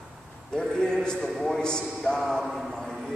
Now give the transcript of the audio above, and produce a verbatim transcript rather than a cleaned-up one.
There is the voice of God in my